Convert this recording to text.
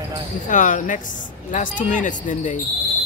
Next last 2 minutes, then they.